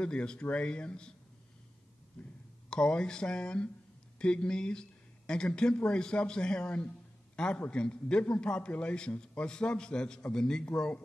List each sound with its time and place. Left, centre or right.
0.0 s a man's voice: centre
2.2 s a man's voice: centre